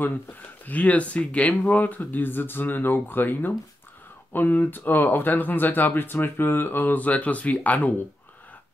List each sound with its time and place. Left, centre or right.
0.7 s speech: left